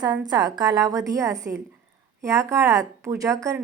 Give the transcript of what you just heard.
कालावधी असेल. या काळात पूजा करणे.